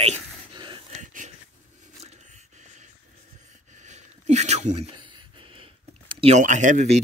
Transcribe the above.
What are you doing? You know, I have a video.